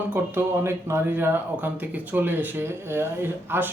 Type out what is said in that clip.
করতো, অনেক নারীরা ওখান থেকে চলে এসে আসে।